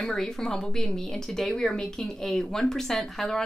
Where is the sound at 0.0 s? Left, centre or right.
Centre.